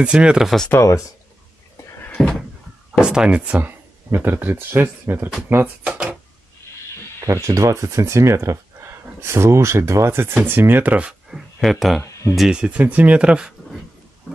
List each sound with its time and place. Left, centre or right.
0.0 s speech: centre
2.2 s cupboard open or close: centre
2.9 s speech: centre
3.5 s speech: right
5.9 s speech: centre
7.2 s speech: right
10.3 s speech: right
11.1 s speech: centre
12.0 s speech: left
12.4 s speech: centre